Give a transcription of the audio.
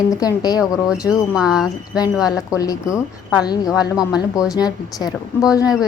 ఎందుకంటే ఒకరోజు మా హస్బెండ్ వాళ్ళ కొలీగు వాళ్ళు మమ్మల్ని భోజనాలు పిలిచారు. భోజనాలు.